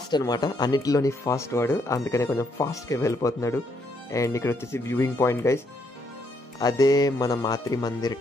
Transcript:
అనమాట, అన్నిటిలోని ఫాస్ట్ వాడు, అందుకనే కొంచెం ఫాస్ట్గా వెళ్ళిపోతున్నాడు. అండ్ ఇక్కడ వచ్చేసి viewing point guys, అదే మన మాతృ మందిర్.